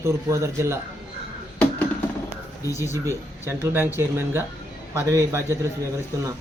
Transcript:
తూర్పుగోదావరి జిల్లా DCCB central bank చైర్మన్గా పదవి బాధ్యతలు స్వీకరిస్తున్న.